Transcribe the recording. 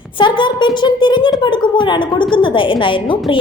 സർക്കാർ പെൻഷൻ തിരഞ്ഞെടുപ്പ് അടുക്കുമ്പോഴാണ് കൊടുക്കുന്നത് എന്നായിരുന്നു.